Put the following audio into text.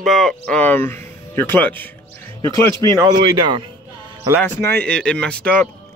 About your clutch. Your clutch being all the way down. Last night it messed up.